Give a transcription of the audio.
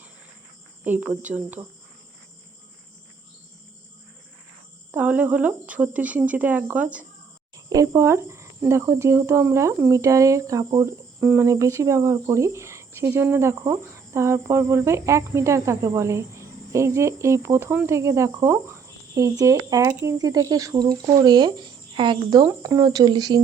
এই পর্যন্ত। তাহলে হলো 36 ইঞ্চিতে এক গজ। এরপর দেখো, যেহেতু আমরা মিটারের কাপড় মানে বেশি ব্যবহার করি, সেই জন্য দেখো তারপর বলবে 1 মিটার কাকে বলে। এই যে এই প্রথম থেকে দেখো, এই যে 1 ইঞ্চি থেকে শুরু করে একদম 39 ইঞ্চি।